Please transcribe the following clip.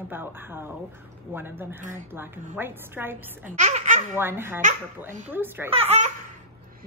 About how one of them had black and white stripes and one had purple and blue stripes.